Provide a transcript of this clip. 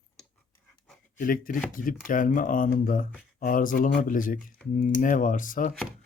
Elektrik gidip gelme anında arızalanabilecek ne varsa.